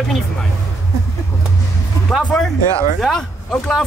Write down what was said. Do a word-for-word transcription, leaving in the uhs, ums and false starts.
Heb je niet van mij. Klaar voor? Ja. Ja? Ook klaar?